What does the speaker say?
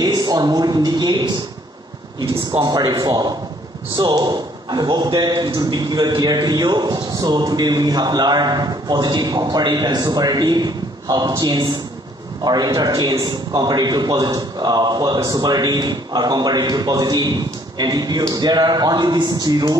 Less or more indicates it is comparative form. So I hope that it will be clear to you. So today we have learned positive, comparative and superlative, how to change or interchange comparative to positive, superlative or comparative to positive. And if you there are only these three rules.